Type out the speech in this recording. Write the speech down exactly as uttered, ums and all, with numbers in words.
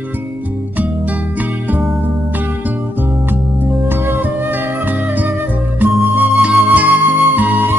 (no speech)